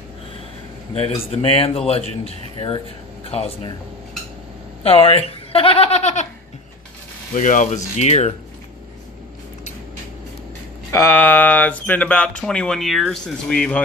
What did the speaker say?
That is the man, the legend, Eric Cosner. How are you? Look at all of his gear. It's been about 21 years since we've hung.